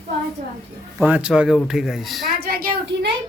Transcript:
5 વાગે. 5 વાગે ઉઠી ગઈશ. 5 વાગ્યા ઉઠી નહીં.